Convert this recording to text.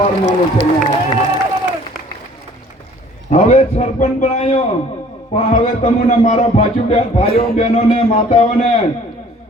માનું છું. હવે સરપંચ બનાવ્યો, પણ હવે તમને મારા ભાઈઓ બહેનોને, માતાઓને.